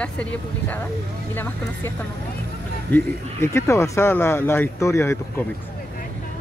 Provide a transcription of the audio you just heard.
Serie publicada y la más conocida hasta el momento. ¿Y en qué está basada la historia de tus cómics?